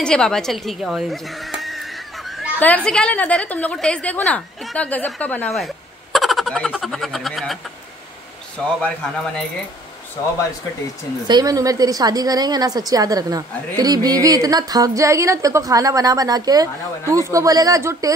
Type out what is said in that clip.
है बाबा, चल ठीक है, ऑरेंज है। कलर से क्या लेना दे रहे तुम लोग को? टेस्ट देखो ना, कितना गजब का बना हुआ है। गाइस, मेरे घर में ना 100 बार खाना बनाएंगे, 100 बार इसका टेस्ट चेंज होता। सही में नुमेर, तेरी शादी करेंगे ना, सच्ची याद रखना। अरे तेरी बीवी इतना थक जाएगी ना तेरे को खाना बना बना के, तू उसको बोलेगा जो टेस्ट।